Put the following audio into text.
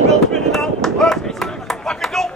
Pak het op!